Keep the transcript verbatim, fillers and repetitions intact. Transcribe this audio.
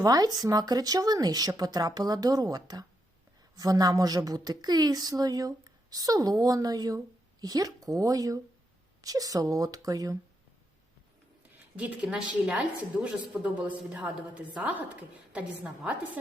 Відчувають смак речовини, що потрапила до рота. Вона може бути кислою, солоною, гіркою чи солодкою. Дітки, нашій ляльці дуже сподобалось відгадувати загадки та дізнаватися.